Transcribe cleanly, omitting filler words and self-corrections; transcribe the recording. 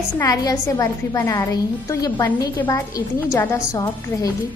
इस नारियल से बर्फ़ी बना रही हूँ तो ये बनने के बाद इतनी ज़्यादा सॉफ्ट रहेगी।